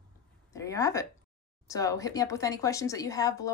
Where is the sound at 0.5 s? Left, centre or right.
Centre.